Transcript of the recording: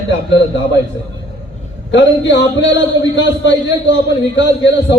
ते आपल्याला दाबायचंय, कारण की आपल्याला जो विकास पाहिजे तो आपण विकास गेला.